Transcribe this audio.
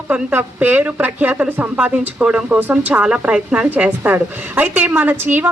కొంత పేరు ప్రఖ్యాతలు సంపాదించుకోవడం కోసం చాలా ప్రయత్నాలు చేస్తాడు. అయితే మన జీవ